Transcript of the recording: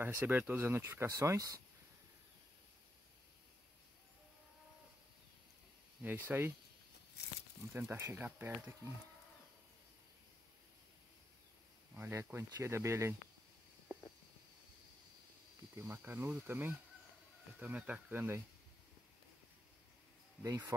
Para receber todas as notificações. E é isso aí. Vamos tentar chegar perto aqui. Olha a quantia de abelha aí. Aqui tem uma canudo também. Já estão me atacando aí. Bem forte.